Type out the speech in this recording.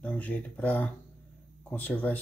Dar um jeito pra conservar.